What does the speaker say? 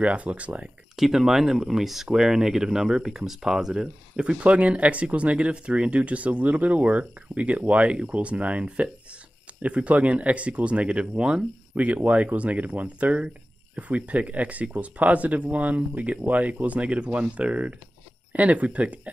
Graph looks like. Keep in mind that when we square a negative number, it becomes positive. If we plug in x equals negative 3 and do just a little bit of work, we get y equals 9/5. If we plug in x equals negative 1, we get y equals negative 1/3. If we pick x equals positive 1, we get y equals negative 1/3. And if we pick